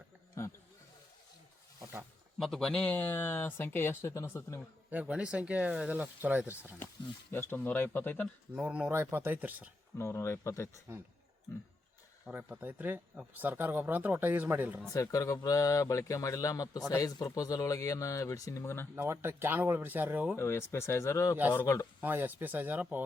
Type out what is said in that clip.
ಒಟ್ಟ. ಮತ್ತು ಗೊನೆ ಸಂಖ್ಯೆ ಎಷ್ಟು ಐತೆ ಅನಿಸ್ತೈತಿ ನಿಮ್ಗೆ? ಈಗ ಗೊಣಿ ಸಂಖ್ಯೆ ಇದೆಲ್ಲ ಚಲೋ ಐತ್ರಿ ಸರ್. ಎಷ್ಟು, ಒಂದು 120 ಐತೇನ್ರಿ? 100, 120 ಐತ್ರಿ ಸರ್. 100, 120 ಐತಿ. ಹ್ಞೂ, 120 ಐತ್ರಿ. ಸರ್ಕಾರ ಗೊಬ್ಬರ ಅಂತ ಒಟ್ಟ ಯೂಸ್ ಮಾಡಿಲ್ಲ ರೀ. ಸರ್ಕಾರ ಗೊಬ್ಬರ ಬಳಕೆ ಮಾಡಿಲ್ಲ. ಮತ್ತು ಸೈಜ್ ಪ್ರಪೋಸಲ್ ಒಳಗೆ ಏನು ಬಿಡಿಸಿ ನಿಮ್ಗನ? ನಾವು ಒಟ್ಟು ಕ್ಯಾನ್ಗಳು ಬಿಡಿಸ್ಯಾರ ರೀ ಅವು. SP sizer, power gold. ಹಾಂ, SP sizer, power.